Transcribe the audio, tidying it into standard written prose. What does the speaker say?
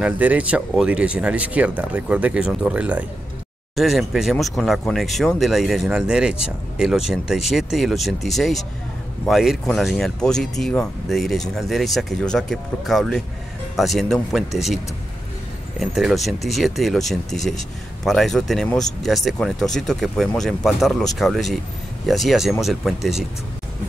Derecha o direccional izquierda. Recuerde que son dos relay. Entonces empecemos con la conexión de la direccional derecha. El 87 y el 86 va a ir con la señal positiva de direccional derecha que yo saqué por cable haciendo un puentecito entre el 87 y el 86. Para eso tenemos ya este conectorcito que podemos empatar los cables y así hacemos el puentecito.